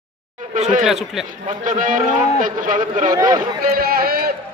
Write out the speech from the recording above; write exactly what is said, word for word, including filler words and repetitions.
सुटल्या सुटल्या. मंचकावर येऊन त्यांचं स्वागत करावं. सुटलेले आहेत.